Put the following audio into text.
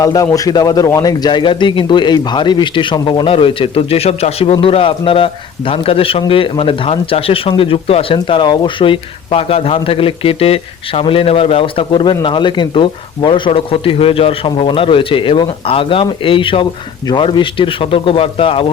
মালদা, মুর্শিদাবাদের অনেক জায়গাতেই কিন্তু এই ভারী বৃষ্টির সম্ভাবনা রয়েছে। তো যেসব চাষি বন্ধুরা আপনারা ধান কাজের সঙ্গে মানে ধান চাষের সঙ্গে যুক্ত আছেন, তারা অবশ্যই পাকা ধান থাকলে কেটে সামলে নেবার ব্যবস্থা করবেন, নাহলে কিন্তু বড়সড় ক্ষতি হয়ে যাওয়ার সম্ভাবনা রয়েছে। এবং আগাম এই সব ঝড় বৃষ্টির সতর্কবার্তা।